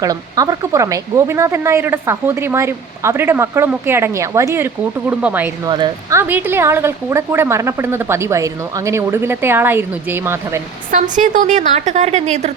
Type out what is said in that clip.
അവർക്ക് പുറമെ ഗോപിനാഥൻ നായരുടെ സഹോദരിമാരും അവരുടെ മക്കളുമൊക്കെ അടങ്ങിയ വലിയൊരു കൂട്ടുകുടുംബമായിരുന്നു അത്. ആ വീട്ടിലെ ആളുകൾ കൂടെ കൂടെ മരണപ്പെടുന്നത് പതിവായിരുന്നു. അങ്ങനെ ഒടുവിലത്തെ ആളായിരുന്നു ജയമാധവൻ. സംശയം തോന്നിയ നാട്ടുകാരുടെ നേതൃത്വത്തിൽ